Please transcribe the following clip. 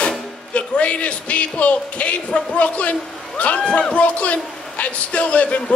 The greatest people came from Brooklyn, come from Brooklyn, and still live in Brooklyn.